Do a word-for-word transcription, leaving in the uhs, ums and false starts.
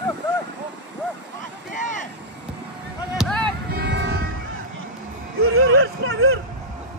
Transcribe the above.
Yur, yur, yur, Suhrob, yur.